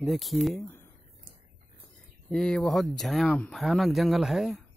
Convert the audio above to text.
देखिए ये बहुत भयानक जंगल है।